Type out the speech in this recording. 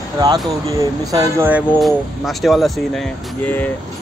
रात हो गई है, मिसल जो है वो नाश्ते वाला सीन है ये।